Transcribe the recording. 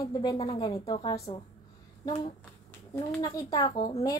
Nagbebenta ng ganito, kaso nung nakita ko,